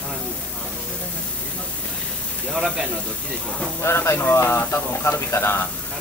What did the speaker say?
柔らかいのはどっちでしょうか。柔らかいのは多分カルビかな。